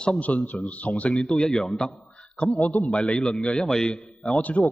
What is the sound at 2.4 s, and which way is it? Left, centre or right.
Speech, centre.